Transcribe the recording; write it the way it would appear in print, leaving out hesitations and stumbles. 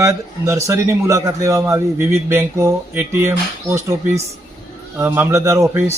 બાદ નર્સરીની મુલાકાત લેવામાં આવી. વિવિધ બેન્કો, ATM, post office, મામલતદાર ઓફિસ.